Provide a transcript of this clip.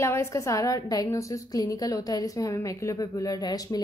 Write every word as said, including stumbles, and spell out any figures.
अलावा इसका सारा डायग्नोसिस क्लिनिकल होता है, जिसमें हमें मैकुलोपेपुलर रैश मिले।